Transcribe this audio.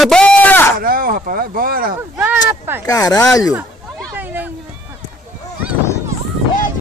Bora! Não, rapaz, vai embora. Vai, rapaz. Caralho. Fica aí.